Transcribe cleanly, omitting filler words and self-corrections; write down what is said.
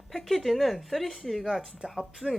패키지는 3CE가 진짜 압승.